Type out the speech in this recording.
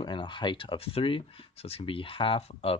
And a height of 3. So it's going to be half of